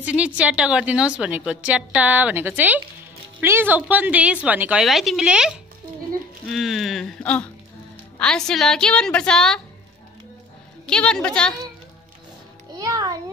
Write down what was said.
चाहिँ नि च्याट्टा गरिदिनुहोस् भनेको, च्याट्टा भनेको चाहिँ please open this भनेको है भाइ तिमीले। अँ आइसला के भन्नुपर्छ, के भन्नुपर्छ?